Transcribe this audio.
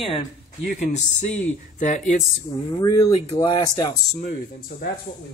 You can see that it's really glassed out smooth, and so that's what we